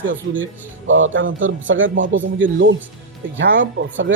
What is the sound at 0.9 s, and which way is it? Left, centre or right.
Speech, right.